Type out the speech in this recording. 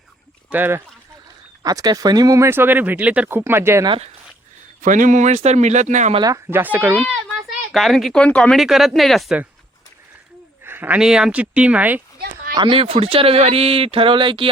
तर आज काय फनी मुमेंट्स वगैरे भेटले तर खूप मजा येणार. फनी मुमेंट्स तर मिळत नाही आम्हाला जास्त करून, कारण की कोण कॉमेडी करत नाही जास्त. आणि आमची टीम आहे. आम्ही पुढच्या रविवारी ठरवलं आहे की.